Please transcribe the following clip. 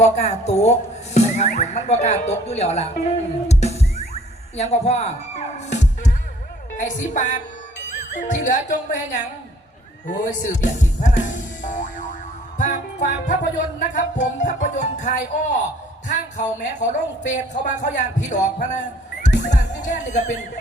บ่กล้าตกนะครับผมมันบ่กล้าตกอยู่แล้วล่ะ ยังก็พ่อ ไอ้10 บาท ที่เหลือจงไปให้หยัง โอ้ยสื่อเบียดกินพระนาง ฝากภาพยนตร์นะครับผมภาพยนตร์คายอ้อทางเขาแม้เขาลงเฟซเขามาเขายานผีดอกพะนะบ้านพี่แค่นี่ก็เป็น